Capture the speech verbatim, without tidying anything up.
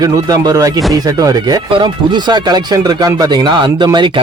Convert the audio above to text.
நூத்தம்பது ரூபாய்க்கு டி ஷர்ட்டும் இருக்கு. அப்புறம் புதுசா கலெக்ஷன் இருக்கான்னு பாத்தீங்கன்னா அந்த மாதிரி.